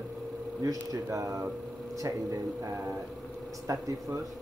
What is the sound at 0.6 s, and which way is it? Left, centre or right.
Speech, right.